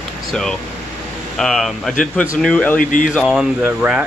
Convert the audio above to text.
So I did put some new LEDs on the rack.